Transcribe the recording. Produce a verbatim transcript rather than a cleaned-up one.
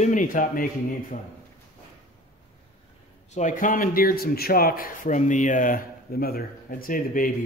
Bimini top making ain't fun. So I commandeered some chalk from the, uh, the mother. I'd say the baby.